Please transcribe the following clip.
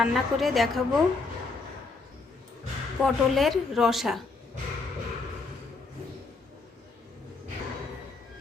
রান্না করে দেখাবো পটলের রসা।